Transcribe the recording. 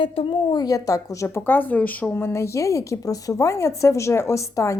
Тому я так уже показую, що у мене є, які просування. Це вже останні.